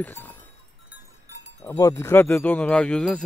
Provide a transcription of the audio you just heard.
Ama dikkat et Onur ha, gözünü.